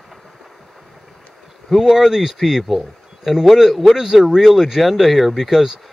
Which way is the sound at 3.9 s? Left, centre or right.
Centre.